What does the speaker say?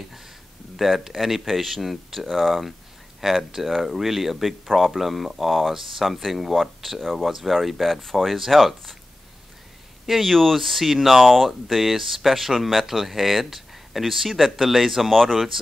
that any patient had really a big problem or something what was very bad for his health. Here you see now the special metal head, and you see that the laser modules